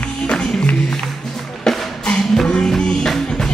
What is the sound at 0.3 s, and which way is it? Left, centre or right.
Music, centre.